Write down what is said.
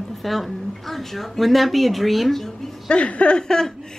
The fountain. Wouldn't that be a dream?